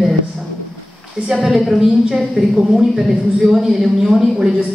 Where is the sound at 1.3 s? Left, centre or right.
Centre.